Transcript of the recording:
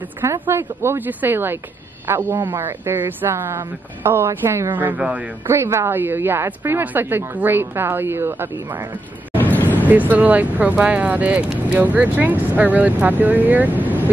It's kind of like, what would you say, like at Walmart, there's, oh, I can't even remember. Great Value. Great Value, yeah. It's pretty much like the Great Value of Emart. These little like probiotic yogurt drinks are really popular here. We